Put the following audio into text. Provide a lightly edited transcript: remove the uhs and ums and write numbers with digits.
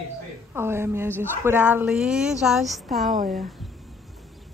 Olha, minha gente, por ali já está, olha.